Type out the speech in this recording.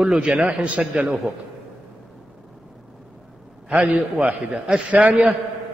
كل جناح سد الأفق. هذه واحدة. الثانية.